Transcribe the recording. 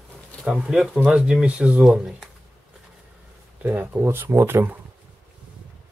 Комплект у нас демисезонный. Так, вот смотрим.